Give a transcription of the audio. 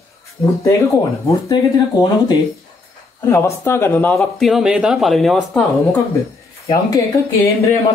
වෘත්තයක කෝණ. වෘත්තයක තියෙන කෝණ පුතේ හරි අවස්ථා ගණනාවක් තියෙනවා. මේ තමයි පළවෙනි අවස්ථාව. මොකක්ද? අංක 1 කේන්ද්‍රය මත.